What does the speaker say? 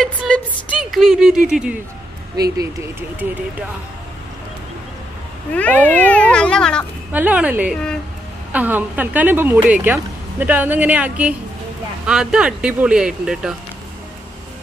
It's lipstick. Wait, wait, wait, wait, wait, wait, wait, wait, wait. Oh, നല്ല മണം. നല്ല മണല്ലേ? ആ, തൽക്കാലം ഇപ്പൊ മൂടി വെക്കാം. എന്നിട്ട് അതൊന്നിങ്ങനെ ആക്കി. അത് അടിപൊളിയായിട്ടുണ്ട് കേട്ടോ.